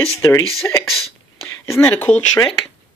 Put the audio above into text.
Is 36. Isn't that a cool trick?